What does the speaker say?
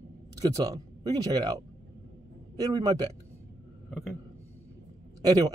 It's a good song. We can check it out. It'll be my pick. Okay. Anyway.